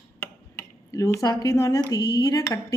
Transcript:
ലൂസാക്കി എന്ന് പറഞ്ഞാൽ തീരെ കട്ടി.